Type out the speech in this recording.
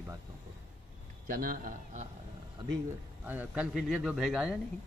बातों को। चना अभी कल के लिए तो भेगाया नहीं।